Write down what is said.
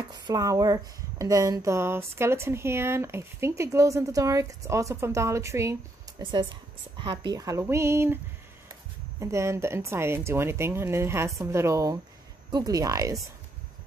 Flower. And then the skeleton hand, I think it glows in the dark. It's also from Dollar Tree. It says Happy Halloween. And then the inside didn't do anything. And then it has some little googly eyes.